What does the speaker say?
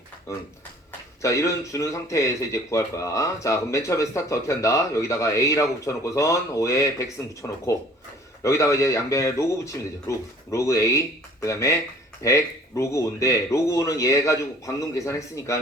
응. 자, 이런 주는 상태에서 이제 구할 거야. 자, 그럼 맨 처음에 스타트 어떻게 한다? 여기다가 A라고 붙여놓고선 5에 100승 붙여놓고 여기다가 이제 양변에 로그 붙이면 되죠. 로그 A, 그 다음에 100 로그 5인데 로그 5는 얘 가지고 방금 계산했으니까.